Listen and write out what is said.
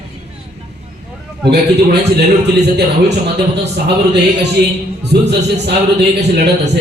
बघा किती गुणांची लढत केली जाते राहुलच्या माध्यमातून. 6 विरुद्ध 1 अशी झुंज असेल, 6 विरुद्ध 1 अशी लढत असेल.